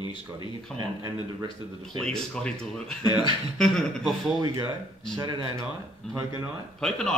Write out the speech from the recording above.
You, Scotty. Come on. And the rest of the defenders. Please, Scotty, do it. Now, before we go, Saturday night, poker night. Poker night.